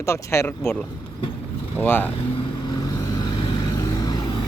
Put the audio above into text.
ต้องใช้รถบดหรอก เพราะว่า